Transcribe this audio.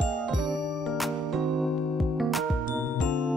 (no speech)